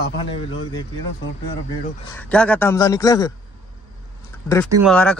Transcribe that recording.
पापा ने भी लोग देख लिया ना, सॉफ्टवेयर अपडेट हो। क्या कहता हमजा, निकले फिर ड्रिफ्टिंग वगैरह।